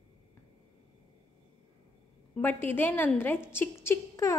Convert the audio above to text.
But ಇದೇನೆಂದರೆ ಚಿಕ್ಕ ಚಿಕ್ಕ.